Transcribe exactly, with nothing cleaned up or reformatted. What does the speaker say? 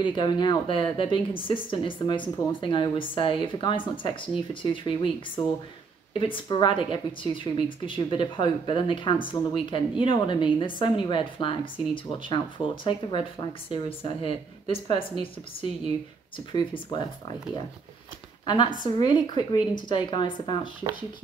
Going out. They're, they're being consistent is the most important thing I always say. If a guy's not texting you for two, three weeks, or if it's sporadic every two, three weeks, gives you a bit of hope, but then they cancel on the weekend. You know what I mean? There's so many red flags you need to watch out for. Take the red flags seriously, I hear. This person needs to pursue you to prove his worth, I hear. And that's a really quick reading today, guys, about should you keep